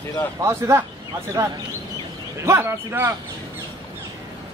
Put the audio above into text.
सीधा। पाँव सीधा, हाथ सीधा। हाथ सीधा।